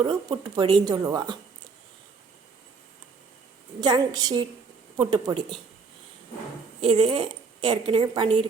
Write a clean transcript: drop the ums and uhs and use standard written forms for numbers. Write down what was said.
ஒரு புட்டுப்பொடின்னு சொல்லுவாள். Junk sheet புட்டுப்பொடி. இது ஏற்கனவே பண்ணியிருக்கேன்.